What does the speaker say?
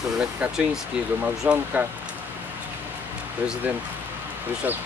Lech Kaczyński, jego małżonka, prezydent Ryszard